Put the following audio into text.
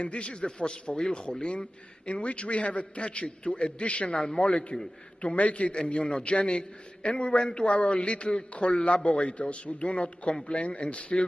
And this is the phosphorylcholine, in which we have attached it to additional molecule to make it immunogenic. And we went to our little collaborators who do not complain and still